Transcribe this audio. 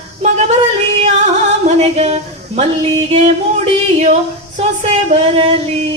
ಮಗ ಬರಲಿ ಆ ಮನೆಗ, ಮಲ್ಲಿಗೆ ಮೂಡಿಯೋ ಸೊಸೆ ಬರಲಿ.